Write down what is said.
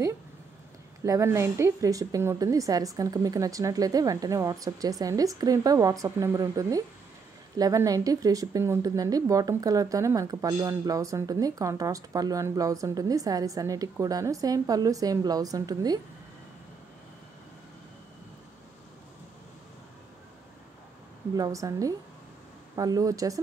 1190 free shipping ఉంటుంది. ఈ శారీస్ కనుక మీకు నచ్చినట్లయితే వెంటనే వాట్సాప్ చేసేయండి. స్క్రీన్పై వాట్సాప్ నెంబర్ ఉంటుంది. 1190 ఫ్రీ షిప్పింగ్ ఉంటుందండి. బాటమ్ కలర్తోనే మనకు పళ్ళు అండ్ బ్లౌజ్ ఉంటుంది. కాంట్రాస్ట్ పళ్ళు అండ్ బ్లౌజ్ ఉంటుంది. శారీస్ అన్నిటికి కూడాను సేమ్ పళ్ళు సేమ్ బ్లౌజ్ ఉంటుంది. బ్లౌజ్ అండి. పళ్ళు వచ్చేసి.